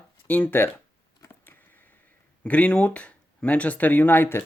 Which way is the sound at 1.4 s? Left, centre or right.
Left.